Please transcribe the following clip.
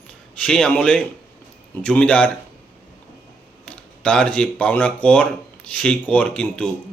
সেই আমলে জমিদার তার যে পাওনা কর, সেই কর কিন্তু